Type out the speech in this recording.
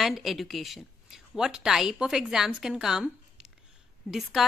And education. What type of exams can come? Discuss.